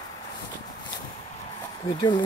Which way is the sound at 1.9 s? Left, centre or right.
Left.